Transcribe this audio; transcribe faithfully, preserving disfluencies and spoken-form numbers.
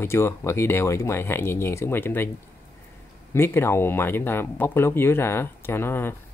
Hay chưa. Và khi đều rồi chúng ta hạ nhẹ nhàng xuống và chúng ta miết cái đầu mà chúng ta bóc cái lớp dưới ra cho nó.